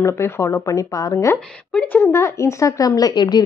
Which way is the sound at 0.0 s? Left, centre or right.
Left.